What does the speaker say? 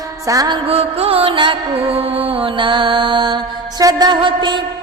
सांगू कोणा कोणा. श्रद्धा होती.